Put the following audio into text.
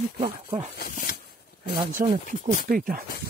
Qua è la zona più colpita.